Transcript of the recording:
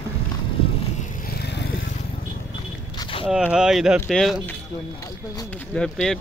हाँ, इधर पेड़।